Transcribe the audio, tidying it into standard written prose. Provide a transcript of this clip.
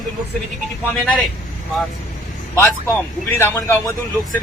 लोकसभेचे किती फॉर्म येणार आहे? 5 फॉर्म. उगळी धामणगाव मधून लोकसभे.